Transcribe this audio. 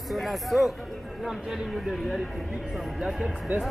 So na so. I'm telling you the reality. Pick some jackets, best.